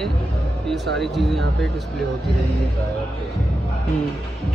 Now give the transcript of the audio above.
ये सारी चीज़ें यहाँ पे डिस्प्ले होती रहेंगी।